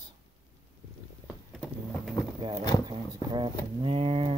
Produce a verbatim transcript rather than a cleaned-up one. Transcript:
And we've got all kinds of crap in there.